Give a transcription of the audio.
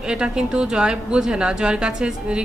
এটা কিন্তু জয় বোঝে না। জয়ের কাছে।